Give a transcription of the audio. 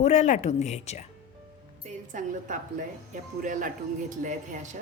पुऱ्या लाटून घ्यायच्या. तेल चांगलं तापलंय, या पुऱ्या लाटून घेतल्या आहेत. ह्या अशा.